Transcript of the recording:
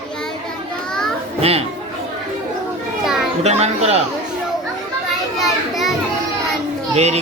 হ্যাঁ, ওটা বানান করো। ভেরি।